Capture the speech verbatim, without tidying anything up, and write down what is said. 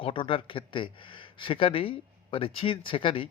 ঘটনার ক্ষেত্রে সেখানেই মানে চীন সেখানেই।